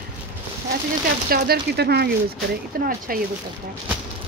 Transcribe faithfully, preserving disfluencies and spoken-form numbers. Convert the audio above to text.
ऐसे जैसे आप चादर की तरह यूज़ करें, इतना अच्छा ये दुपट्टा।